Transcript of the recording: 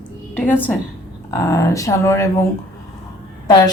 ঠিক আছে? আর সালোয়ার এবং তার।